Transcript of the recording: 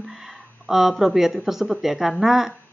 probiotik tersebut ya, karena